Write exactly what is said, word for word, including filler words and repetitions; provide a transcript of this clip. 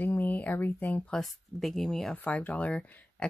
Me everything, plus they gave me a five dollar.